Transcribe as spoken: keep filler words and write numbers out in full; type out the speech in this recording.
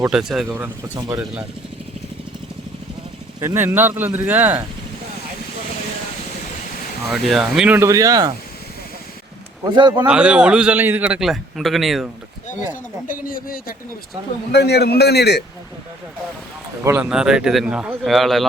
போட்டாச்சு. அதுக்கப்புறம் அந்த கொச்சம்பாறு இதெல்லாம் இருக்கு. என்ன இந்நேரத்தில் வந்துருக்க? அப்படியா? மீன் கொண்டு போறியா? அது ஒழுசாலும் இது கிடக்கல, முண்டக்கண்ணி இது கிடக்கு. முண்டகனி எடு, முண்டகனி எடு. எவ்வளோ நேரம் ஆயிட்டு தெரியுங்களா வேலையெல்லாம்.